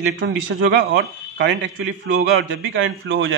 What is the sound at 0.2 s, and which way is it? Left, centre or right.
A man's voice, right.